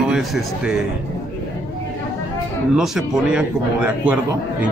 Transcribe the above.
No se ponían como de acuerdo en